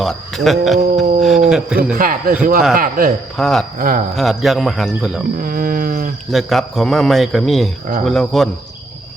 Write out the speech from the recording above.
อด โอ้ คือพลาดได้ ถือว่าพลาดได้ พลาด พลาดอย่างมหันต์พุ้นแหล้ว ได้กลับเข้ามาใหม่ก็มี ผู้ลางคน